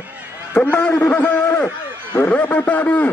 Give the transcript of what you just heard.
Kembali dikosong oleh direbut tadi.